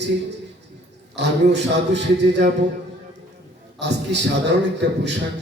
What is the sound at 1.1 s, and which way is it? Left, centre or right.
Speech, right.